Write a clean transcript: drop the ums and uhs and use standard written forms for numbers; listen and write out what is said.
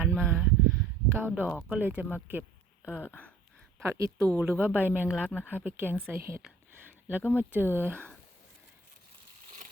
มา9ดอกก็เลยจะมาเก็บ ผักอีตูหรือว่าใบแมงลักนะคะ ไปแกงใส่เห็ด แล้วก็มาเจอ